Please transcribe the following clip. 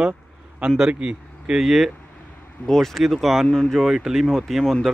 अंदर की कि ये गोश्त की दुकान जो इटली में होती है वो अंदर।